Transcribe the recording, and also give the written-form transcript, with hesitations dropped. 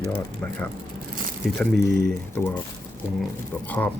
ยอดนะครับ ที่ท่านมีตัวองค์ตัวครอบ